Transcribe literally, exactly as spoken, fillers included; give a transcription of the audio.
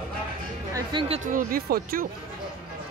I think it will be for two.